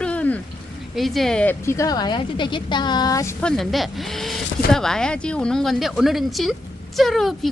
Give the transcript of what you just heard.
이제 비가 와야지 되겠다 싶었는데 비가 와야지 오는 건데 오늘은 진짜로.